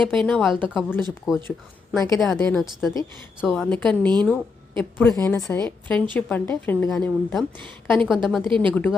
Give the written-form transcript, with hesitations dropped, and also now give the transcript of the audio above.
పైన వాళ్ళతో కబుర్లు చెప్పుకోవచ్చు. నాకైతే అదే నచ్చుతుంది. సో అందుకని నేను ఎప్పటికైనా సరే ఫ్రెండ్షిప్ అంటే ఫ్రెండ్గానే ఉంటాం. కానీ కొంతమంది నెగిటివ్గా.